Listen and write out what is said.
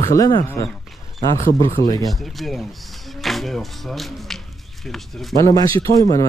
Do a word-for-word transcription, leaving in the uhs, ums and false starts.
Xil narxi. Narxi bir xil ekan. Kelishtirib beramiz. Kimga yoqsa kelishtirib. Mana mana shu toy, mana.